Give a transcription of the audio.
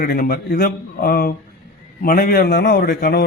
ID number. இதை மனைவியாக இருந்தாங்கன்னா அவருடைய கணவர்.